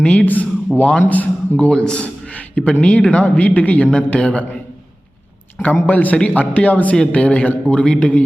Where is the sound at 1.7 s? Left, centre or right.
Centre.